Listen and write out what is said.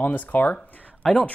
On this car. I don't